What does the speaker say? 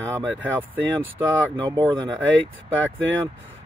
I'm at how thin stock, no more than an eighth back then.